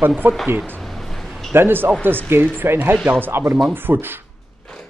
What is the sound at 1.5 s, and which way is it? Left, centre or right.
Speech, right.